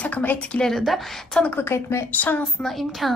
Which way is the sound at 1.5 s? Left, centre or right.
Left.